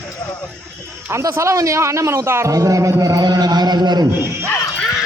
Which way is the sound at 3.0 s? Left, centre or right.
Right.